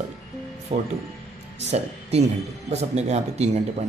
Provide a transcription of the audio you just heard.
4 to 7, 3 घंटे बस अपने को यहाँ पे 3 घंटे पढ़ना।